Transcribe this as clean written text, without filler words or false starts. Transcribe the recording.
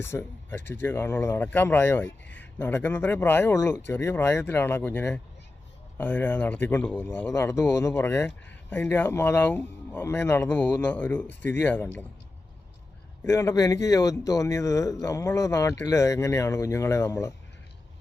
കഷ്ടിച്ച് കാണുള്ളൂ. നടക്കാൻ പ്രായമായി, നടക്കുന്നത്രേ പ്രായമുള്ളൂ. ചെറിയ പ്രായത്തിലാണ് ആ കുഞ്ഞിനെ അതിനെ നടത്തിക്കൊണ്ട് പോകുന്നത്. അപ്പോൾ നടന്നു പോകുന്ന പുറകെ അതിന്റെ മാതാവും അമ്മയും നടന്നു പോകുന്ന ഒരു സ്ഥിതിയാണ് കണ്ടത്. ഇത് കണ്ടപ്പോൾ എനിക്ക് തോന്നിയത്, നമ്മൾ നാട്ടിൽ എങ്ങനെയാണ് കുഞ്ഞുങ്ങളെ നമ്മൾ